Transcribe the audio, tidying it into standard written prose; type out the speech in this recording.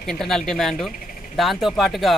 Internal demand, దాంతోపాటుగా.